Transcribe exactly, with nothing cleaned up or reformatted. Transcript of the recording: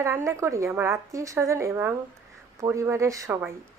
রান্না করি আমার আত্মীয় স্বজন এবং পরিবারের সবাই।